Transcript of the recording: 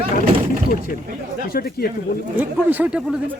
সিজ করছেন, বিষয়টা কি একটু বলুন। একটু বিষয়টা বলে দিন।